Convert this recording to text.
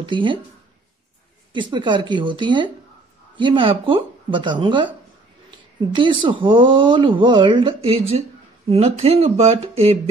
होती हैं, किस प्रकार की होती हैं, ये मैं आपको बताऊंगा। This whole world is nothing but a